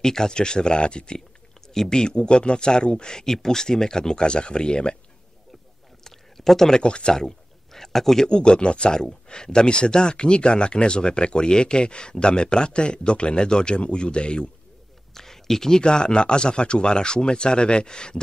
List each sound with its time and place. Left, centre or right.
0.0 s speech: centre
6.0 s a sound: centre
6.8 s speech: left
7.7 s speech: centre
8.3 s speech: left
15.1 s a sound: centre
15.8 s speech: left